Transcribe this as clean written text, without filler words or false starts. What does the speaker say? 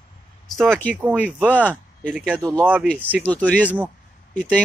Estou aqui com o Ivan, ele que é do Lobby Cicloturismo e tem